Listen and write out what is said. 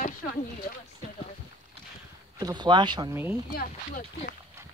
On you, it looks so dark. For the flash on me? Yeah, look here.